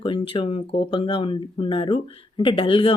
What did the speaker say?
కొంచెం కోపంగా ఉన్నారు, అంటే డల్గా.